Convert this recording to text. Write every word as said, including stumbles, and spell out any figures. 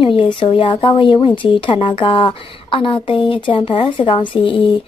ညွတ်ရေးအစိုးရကာကွယ်ရေးဝန်ကြီးဌာနကအာဏာသိမ်းအကြမ်းဖက်စစ်ကောင်စီ၏